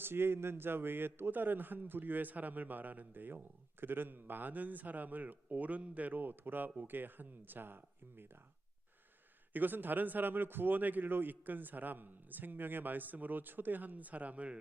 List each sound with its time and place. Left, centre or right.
0.0 s a man's voice: right
1.3 s speech: right
6.1 s speech: right
9.5 s speech: right